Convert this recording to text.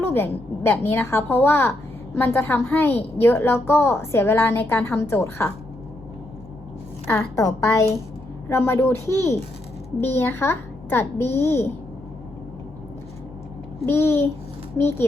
รูปอย่างแบบนี้นะคะ เพราะว่ามันจะทำให้เยอะแล้วก็เสียเวลาในการทำโจทย์ค่ะ อ่ะ ต่อไปเรามาดูที่ B นะคะ จัด B B มีกี่